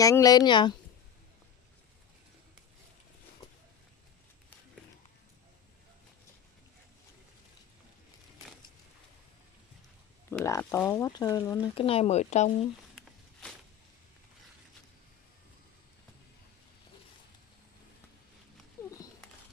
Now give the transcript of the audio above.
Nhanh lên nha. Lá to quá trời luôn, cái này mới trồng.